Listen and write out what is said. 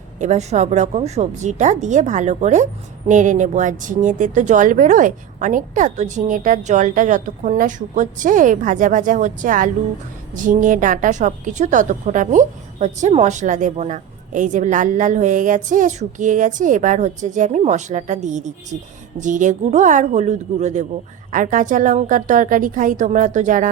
এবার সব রকম সবজিটা দিয়ে ভালো করে নেড়ে নেব। আর ঝিঙেতে তো জল বেরোয় অনেকটা, তো ঝিঙেটার জলটা যতক্ষণ না শুকোচ্ছে, ভাজা ভাজা হচ্ছে আলু ঝিঙে ডাঁটা সব কিছু, ততক্ষণ আমি হচ্ছে মশলা দেব না। এই যে লাল লাল হয়ে গেছে, শুকিয়ে গেছে। এবার হচ্ছে যে আমি মশলাটা দিয়ে দিচ্ছি। জিরে গুঁড়ো আর হলুদ গুঁড়ো দেবো। আর কাঁচা লঙ্কার তরকারি খাই তোমরা তো যারা।